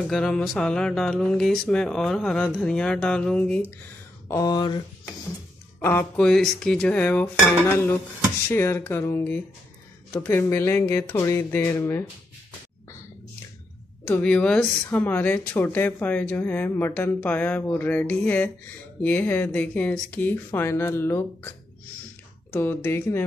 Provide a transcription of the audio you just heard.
गरम मसाला डालूंगी इसमें और हरा धनिया डालूंगी और आपको इसकी जो है वो final look share करूंगी। तो फिर मिलेंगे थोड़ी देर में। तो व्यूअर्स, हमारे छोटे पाए जो हैं मटन पाया वो रेडी है। ये है देखें इसकी फाइनल लुक। तो देखने।